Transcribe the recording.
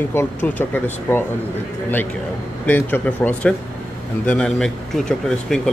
Sprinkle two chocolate, like plain chocolate frosted, and then I'll make two chocolate sprinkle.